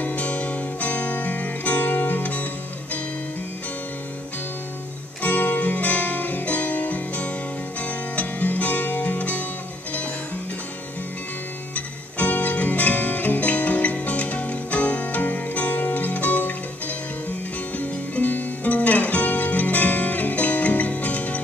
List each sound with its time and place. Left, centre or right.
0.0 s music: left
5.2 s music: left
11.7 s music: left